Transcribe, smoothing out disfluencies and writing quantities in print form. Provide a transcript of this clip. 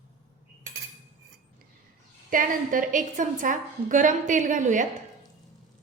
त्यानंतर 1 चमचा गरम तेल घालूयात.